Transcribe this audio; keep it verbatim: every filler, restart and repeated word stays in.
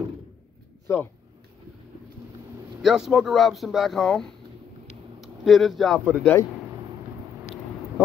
So, got Smokey Robinson back home. Did his job for the day.